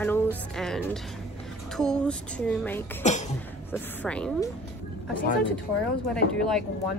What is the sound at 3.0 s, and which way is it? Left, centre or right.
Cough, centre.